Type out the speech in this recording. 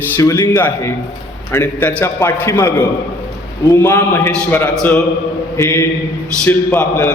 शिवलिंग आहे आणि त्याच्या पाठीमागं उमा महेश्वराचं हे शिल्प आपल्याला.